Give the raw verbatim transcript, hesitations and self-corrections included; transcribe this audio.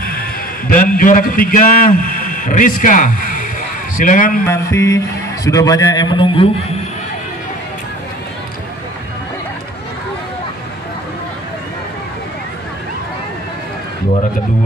Dan juara ketiga Rizka. Silakan, nanti sudah banyak yang menunggu. Juara kedua.